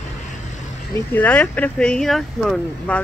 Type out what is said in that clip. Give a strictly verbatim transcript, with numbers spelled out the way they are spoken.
Mis ciudades preferidas son.